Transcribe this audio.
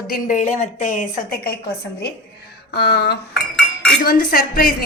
ಉದ್ದಿನ ಬೇಳೆ ಮತ್ತು ಸೌತೆಕಾಯಿ ಕೋಸಂಬರಿ. ಇದು ಒಂದು ಸರ್ಪ್ರೈಸ್.